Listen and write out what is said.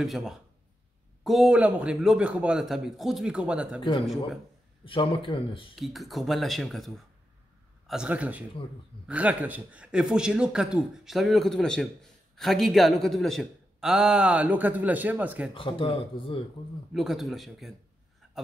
שמה. כולם אוכלים, לא בקורבן התמיד, חוץ מקורבן התמיד, זה מה שהוא אומר. שם כן יש. כי קורבן לשם כתוב. אז רק לשם. רק לשם. איפה שלא כתוב, שלמים לא כתוב לשם. חגיגה לא כתוב לשם. לא כתוב לשם, אז כן. חטאת וזה, כל זה. לא כתוב לשם, כן.